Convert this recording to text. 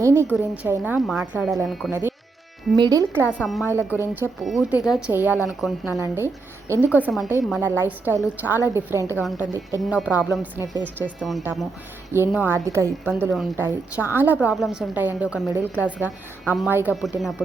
దేని గురించి అయినా మాట్లాడాలనుకున్నది మిడిల్ క్లాస్ అమ్మాయిల గురించే పూర్తిగా చేయాలనుకుంటున్నానండి. ఎందుకోసం అంటే మన లైఫ్ స్టైల్ చాలా డిఫరెంట్గా ఉంటుంది. ఎన్నో ప్రాబ్లమ్స్ని ఫేస్ చేస్తూ ఉంటాము, ఎన్నో ఆర్థిక ఇబ్బందులు ఉంటాయి, చాలా ప్రాబ్లమ్స్ ఉంటాయండి ఒక మిడిల్ క్లాస్గా అమ్మాయిగా పుట్టినప్పుడు.